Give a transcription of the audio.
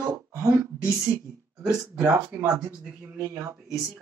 तो हम डीसी की अगर इस ग्राफ के माध्यम से देखिए, हमने यहाँ पे एसी।